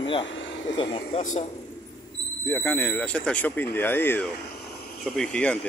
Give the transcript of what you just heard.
Mirá, esto es mostaza. Estoy acá allá está el shopping de Haedo, shopping gigante.